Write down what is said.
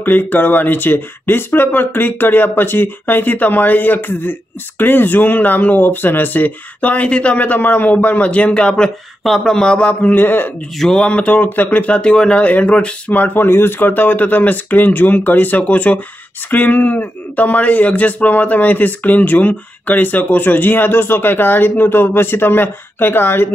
Click કરવાની છે. Display પર ક્લિક કર્યા પછી અહીંથી તમારે એક સ્ક્રીન ઝૂમ નામનું ઓપ્શન હશે. તો અહીંથી તમે તમારા મોબાઈલમાં, જેમ કે આપણે આપણા મા બાપને જોવામાં થોડુંક તકલીફ થતી હોય ને Android smartphone use કરતા હોય, તો તમે સ્ક્રીન ઝૂમ કરી શકો છો. સ્ક્રીન તમારી એડજસ્ટ પ્રમાણે તમે અહીંથી સ્ક્રીન ઝૂમ કરી શકો છો. જી હા દોસ્તો, કંઈક આ રીતનું. તો પછી તમે કંઈક આ રીતનું.